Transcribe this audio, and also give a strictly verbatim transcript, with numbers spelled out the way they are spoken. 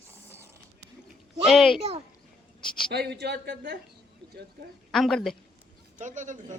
એ. ભાઈ, ઊંચો હાથ કર દે, ઊંચો હાથ કર. આમ કર દે.